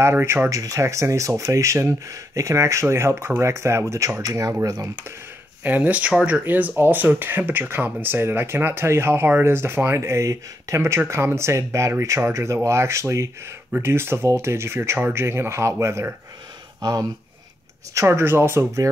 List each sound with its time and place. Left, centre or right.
0.0 s speech: right
4.2 s speech: right
5.6 s speech: right
17.9 s speech: right